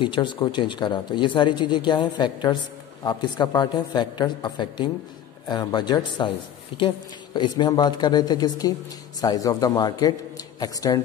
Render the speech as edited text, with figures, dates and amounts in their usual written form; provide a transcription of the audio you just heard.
Features को change करा। तो ये सारी चीज़ें क्या है, फैक्टर्स आप किसका पार्ट है, factors affecting budget size. ठीक है, तो इसमें हम बात कर रहे थे किसकी, size of the market, extent।